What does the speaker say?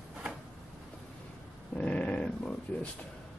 And we'll just